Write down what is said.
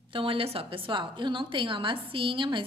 Então, olha só, pessoal, eu não tenho a massinha, mas